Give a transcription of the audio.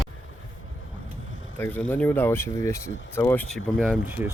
Także no nie udało się wywieźć całości, bo miałem dzisiaj.